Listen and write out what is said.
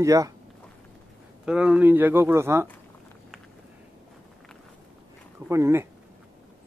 者、虎の忍者ご苦労さん。ここにね。